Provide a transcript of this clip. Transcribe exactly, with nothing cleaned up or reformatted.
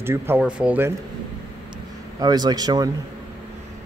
Do power fold in. I always like showing.